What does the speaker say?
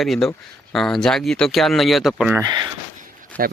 કરી દઉં. જાગી તો ક્યારનો ગયો હતો પણ.